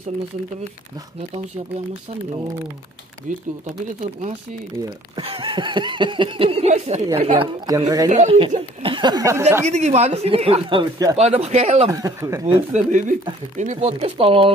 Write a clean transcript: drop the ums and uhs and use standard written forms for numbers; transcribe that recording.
Mesen terus, nggak tahu siapa yang mesen. Oh. Gitu, tapi dia tetap ngasih. Iya. Yang kakaknya hujan gitu gimana sih ini? Udah. Pada pakai helm. Buset, ini podcast tolol.